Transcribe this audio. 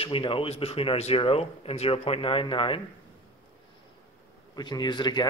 We know is between our 0 and 0.99. We can use it again.